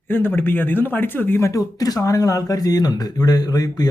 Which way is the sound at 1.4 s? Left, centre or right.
Left.